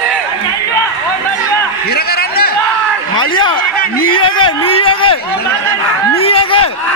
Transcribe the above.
හිර කරන්න. මලියා නීයක නීයක නීයක.